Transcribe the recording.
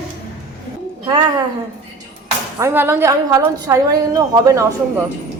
হ্যাঁ হ্যাঁ হ্যাঁ, আমি ভাবলাম শাড়ি মাড়ি কিন্তু হবে না, অসম্ভব।